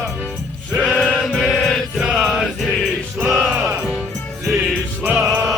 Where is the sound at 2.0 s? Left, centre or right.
Centre.